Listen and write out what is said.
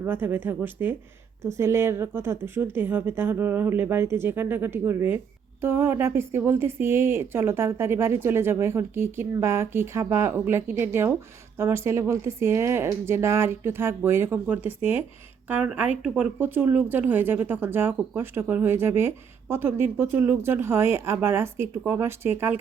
মাথা ব্যথা করছে। তো ছেলের কথা তো শুনতে হবে, তাহলে হলে বাড়িতে যে কান্নাকাটি করবে। তো নাফিসকে বলতেছি চলো তাড়াতাড়ি বাড়ি চলে যাবো, এখন কি কিনবা কি খাবা ওগুলা কিনে নেও। তো আমার ছেলে বলতেছে যে না আর একটু থাকবো, এরকম করতেছে, কারণ আরেকটু পরে প্রচুর লোকজন হয়ে যাবে, তখন যাওয়া খুব কষ্টকর হয়ে যাবে। প্রথম দিন প্রচুর লোকজন হয়, আবার আজকে একটু কম আসছে, কালকে।